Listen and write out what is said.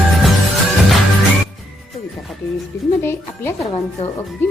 कविता पाटील रेसिपीजमध्ये आपल्या सर्वांचं अगदी.